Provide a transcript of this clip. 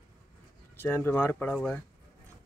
चैन पे मार्क पड़ा हुआ है।